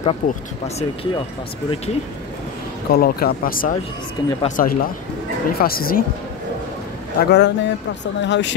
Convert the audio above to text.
Pra Porto. Passei aqui, ó, passo por aqui. Coloca a passagem, escaneia a passagem lá. Bem facilzinho. Agora, né, passando em raio-x.